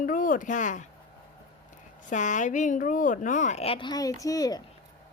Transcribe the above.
รูดค่ะ สายวิ่งรูดเนาะแอดให้ที่